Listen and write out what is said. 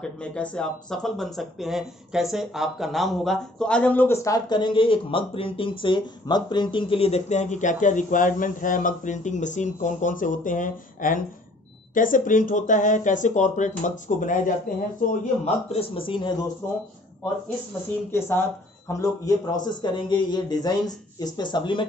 में कैसे आप सफल बन सकते हैं, कैसे आपका नाम होगा। तो आज हम लोग स्टार्ट करेंगे एक मग प्रिंटिंग से। मग प्रिंटिंग के लिए देखते हैं कि क्या क्या रिक्वायरमेंट है, मग प्रिंटिंग मशीन कौन कौन से होते हैं एंड कैसे प्रिंट होता है, कैसे कॉर्पोरेट मग्स को बनाए जाते हैं। सो ये मग प्रेस मशीन है दोस्तों, और इस मशीन के साथ हम लोग ये प्रोसेस करेंगे, ये डिज़ाइन इस पे सब्लिमेट।